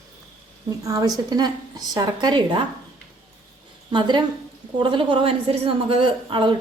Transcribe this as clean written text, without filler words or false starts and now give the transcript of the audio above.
ആവശ്യത്തിന് ശർക്കര ഇടാം. മധുരം കൂടുതൽ കുറവനുസരിച്ച് നമുക്കത് അളവ്.